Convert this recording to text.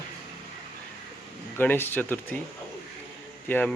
गणेश चतुर्थी ती आमी.